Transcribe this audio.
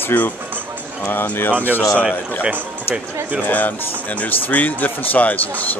Through on the other side. Okay, okay, beautiful. And there's three different sizes. So.